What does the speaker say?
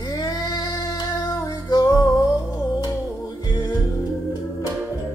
Here we go again.